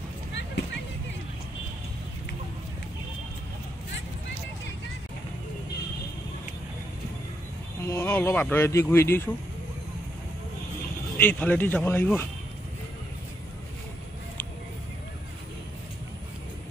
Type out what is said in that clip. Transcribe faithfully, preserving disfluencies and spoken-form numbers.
মই অলপ আঁতৰেদি ঘূৰি দিছোঁ, এইফালেদি যাব লাগিব।